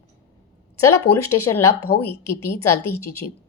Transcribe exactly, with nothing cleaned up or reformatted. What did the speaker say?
चला पोलीस स्टेशनला, पाहू किती चालते हिची जीभ.